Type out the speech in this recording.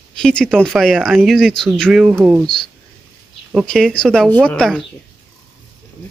Heat it on fire and use it to drill holes. Okay, so that water.